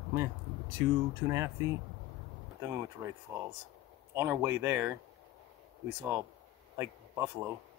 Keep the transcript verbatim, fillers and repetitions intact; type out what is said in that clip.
Meh, two, two and a half feet. But then we went to Wraith Falls. On our way there, we saw like buffalo.